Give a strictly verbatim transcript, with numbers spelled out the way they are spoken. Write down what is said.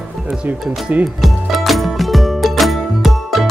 as you can see.